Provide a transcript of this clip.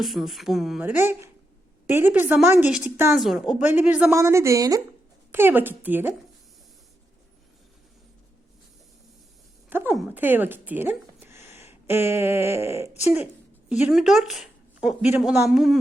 Bu mumları ve belli bir zaman geçtikten sonra o belli bir zamana ne diyelim? T vakit diyelim. Tamam mı? T vakit diyelim. Şimdi 24 birim olan mum.